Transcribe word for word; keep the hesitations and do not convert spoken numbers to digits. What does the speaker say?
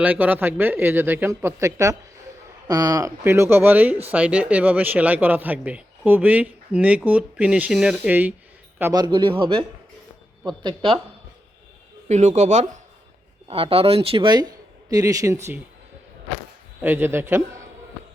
সেলাই করা থাকবে। এই যে দেখেন, প্রত্যেকটা পিলো কভারই সাইডে এভাবে সেলাই করা থাকবে। খুবই নিখুঁত ফিনিশিংয়ের এই কাভারগুলি হবে। প্রত্যেকটা পিলো কভার আঠারো ইঞ্চি বাই তিরিশ ইঞ্চি। এই যে দেখেন।